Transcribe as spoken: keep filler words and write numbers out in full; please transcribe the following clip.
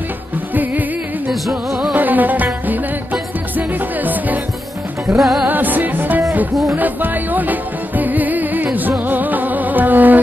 Την ζωή. Γυναίκες και ξενύχτες και κράσι που έχουνε φάει όλη τη ζωή.